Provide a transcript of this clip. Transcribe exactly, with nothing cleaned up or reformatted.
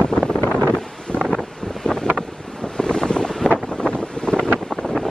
(no speech)